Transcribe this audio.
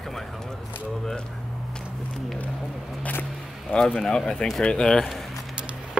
My helmet just a little bit. Oh, I've been out, I think, right there.